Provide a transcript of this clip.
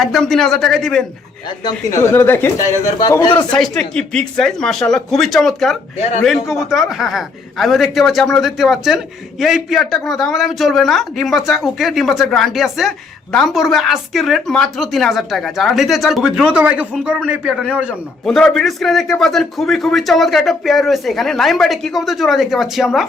একদম 3000 টাকায় দিবেন। একদম 3000। বন্ধুরা দেখেন 4000 বাদ। কবুতরের সাইজটা কি বিগ সাইজ, মাশাআল্লাহ খুবই চমৎকার। রেন কবুতর। হ্যাঁ হ্যাঁ, আমিও দেখতে পাচ্ছি, আপনারা দেখতে পাচ্ছেন। এই পেয়ারটা কোনো দামাদামি চলবে না, ডিম বাচ্চা ওকে, ডিম বাচ্চা গ্যারান্টি আছে। দাম পড়বে আজকের রেট মাত্র 3000 টাকা। যারা নিতে চান খুবই দ্রুত ভাইকে ফোন করবেন এই পেয়ারটা নেওয়ার জন্য। বন্ধুরা ভিডিও স্ক্রিনে দেখতে পাচ্ছেন খুবই খুবই চমৎকার একটা পেয়ার রয়েছে এখানে। নাইম ভাইটা কি কবুতর জোড়া দেখতে পাচ্ছি আমরা?